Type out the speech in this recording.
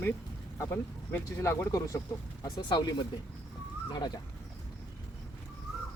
आपण वेलचीची लागवड करू शकतो असं सावलीमध्ये झाडाच्या.